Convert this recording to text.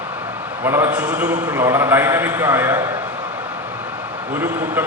വളരെ ചുറുചുറുക്കുള്ള, വളരെ ഡൈനമിക്കായ ഒരു കൂട്ടം.